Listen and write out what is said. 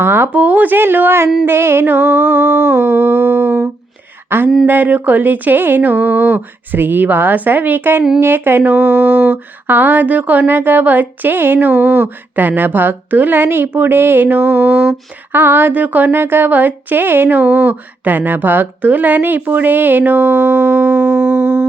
మా పూజలు అందేనో, అందరు కొలిచేను శ్రీవాసవి కన్యకను, ఆదుకొనగ వచ్చేను తన భక్తులనిపుడేను, ఆదుకొనగ వచ్చేను తన భక్తులనిపుడేను.